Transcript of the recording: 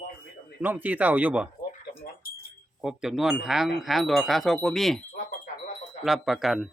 นมที่เต้าอยู่บ่ ครบจำนวน ครบจำนวนหางดอกขาซอกบ่มี รับประกันรับประกัน รับประกัน